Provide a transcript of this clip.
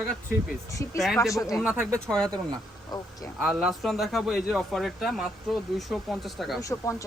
টাকা 3 piece. Three piece 500 pant এবং ওড়না থাকবে 6 হাতের ওড়না। ওকে। আর লাস্ট ওয়ান দেখাবো এই যে অফারেরটা, মাত্র 250 টাকা। 250।